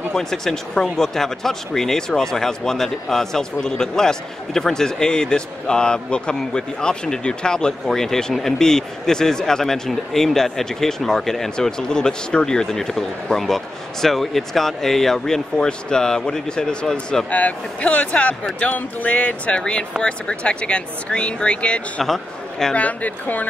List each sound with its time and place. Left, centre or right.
0.1 s speech: centre
17.3 s speech: left
22.0 s a man's voice: centre
22.8 s speech: left